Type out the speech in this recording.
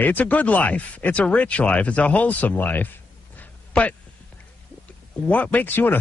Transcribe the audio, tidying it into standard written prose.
It's a good life. It's a rich life. It's a wholesome life. But what makes you an